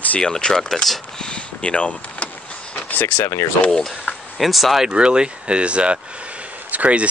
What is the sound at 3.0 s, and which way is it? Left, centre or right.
Speech, left.